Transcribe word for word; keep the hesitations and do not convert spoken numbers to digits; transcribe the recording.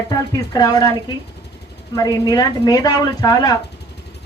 చట్టాలు తీసుకురావడానికి మరి మీలాంటి మేధావులు చాలా.